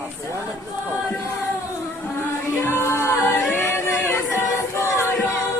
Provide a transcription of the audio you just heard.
Ярини за двором.